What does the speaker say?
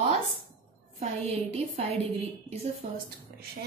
Cos 585 degree is the first question.